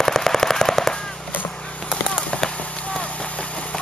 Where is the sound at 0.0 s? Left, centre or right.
Centre.